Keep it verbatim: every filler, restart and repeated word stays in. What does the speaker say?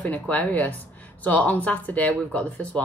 in Aquarius. So on Saturday we've got the first one.